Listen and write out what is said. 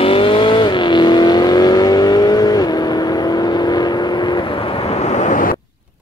(no speech)